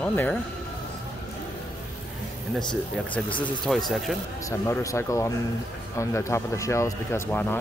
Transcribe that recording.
On there. And this is, like I said, this is the toy section. It's a motorcycle on the top of the shelves because why not?